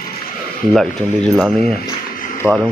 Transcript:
लाइटें भी जलानी है। फार्म।